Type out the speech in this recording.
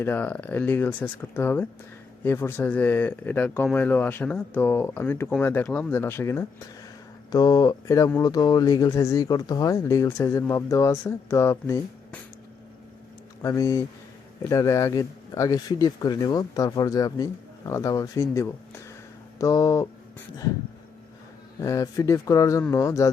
এটা legal size করতে হবে। A4 সাইজে এটা কমাইলেও আসে না, তো আমি একটু কমায় দেখলাম যে আসে কিনা। তো এটা মূলত লিগ্যাল সাইজেই করতে হয়, লিগ্যাল সাইজের মাপ দেওয়া আছে। তো আমি এটার আগে আগে PDF করে নেব, তারপর যে আপনি আলাদাভাবে প্রিন্ট দেব। তো PDF করার জন্য যা